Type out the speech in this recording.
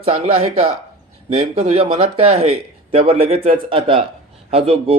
चांगलं आहे का? नेमकं तुझ्या मनात काय आहे? त्यावर लगेचच आता हा जो.